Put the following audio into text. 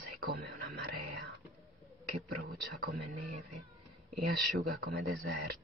Sei come una marea che brucia come neve e asciuga come deserto.